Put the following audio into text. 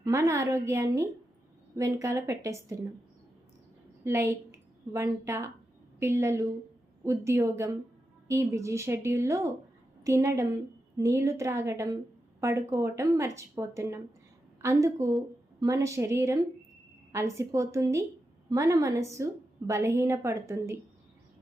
మన ఆరోగ్యాన్ని వెనకాల పెట్టేస్తున్నాం. లైక్ వంట, పిల్లలు, ఉద్యోగం, ఈ బిజీ షెడ్యూల్లో తినడం, నీళ్లు త్రాగడం, పడుకోవటం మర్చిపోతున్నాం. అందుకు మన శరీరం అలసిపోతుంది, మన మనస్సు బలహీనపడుతుంది.